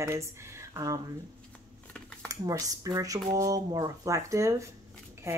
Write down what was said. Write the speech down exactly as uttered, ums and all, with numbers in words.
That is um, more spiritual, more reflective. Okay.